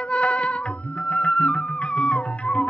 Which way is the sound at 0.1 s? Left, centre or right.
Left.